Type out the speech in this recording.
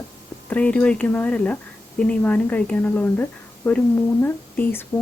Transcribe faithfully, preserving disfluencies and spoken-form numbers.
അത്ര എരിവ് കഴിക്കുന്നവരല്ല. പിന്നെ ഇവാനും കഴിക്കാനുള്ളതുകൊണ്ട് ഒരു മൂന്ന് ടീസ്പൂൺ.